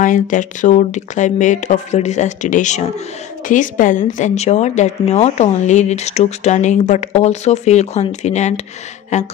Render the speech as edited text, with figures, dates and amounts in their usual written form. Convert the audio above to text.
That suit the climate of your destination. This balance ensures that not only it looks stunning but also feel confident and